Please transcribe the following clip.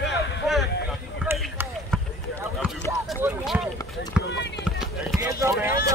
Hands up, hands up.